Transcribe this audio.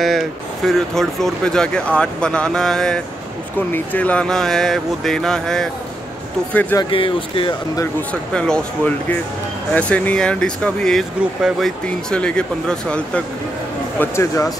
है, फिर third floor पे जाके आर्ट बनाना है, उसको नीचे लाना है, वो देना है, तो फिर जाके उसके अंदर घुस सकते हैं लॉस्ट वर्ल्ड के। ऐसे नहीं है। एंड इसका भी एज ग्रुप है भाई, 3 से लेके 15 साल तक बच्चे जा।